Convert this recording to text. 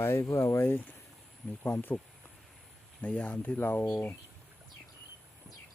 ว้เพื่อไว้ มีความสุข ในยามที่เรา